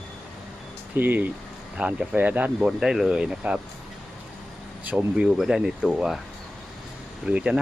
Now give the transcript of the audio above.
ที่ทานกาแฟด้านบนได้เลยนะครับ ชมวิวไปได้ในตัว หรือจะ